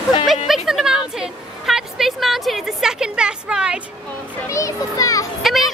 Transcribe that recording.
Big Thunder Mountain. Hyperspace Mountain is the second best ride. For me, it's the first. I mean,